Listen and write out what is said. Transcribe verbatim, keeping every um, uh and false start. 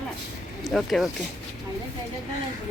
Okay okay.